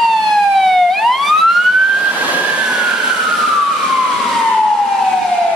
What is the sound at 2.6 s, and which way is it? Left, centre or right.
Vehicle, centre.